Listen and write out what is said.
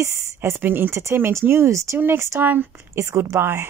This has been Entertainment News. Till next time, it's goodbye.